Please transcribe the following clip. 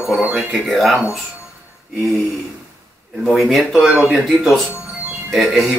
Colores que quedamos, y el movimiento de los dientitos es